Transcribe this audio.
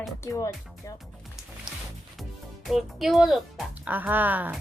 안 끼워지죠? 어, 끼워졌다. 아하.